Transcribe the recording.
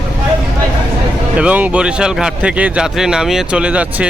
এবং বরিশাল ঘাট থেকে যাত্রী নামিয়ে চলে যাচ্ছে।